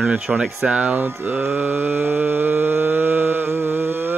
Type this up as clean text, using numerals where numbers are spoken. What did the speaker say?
Animatronic sound.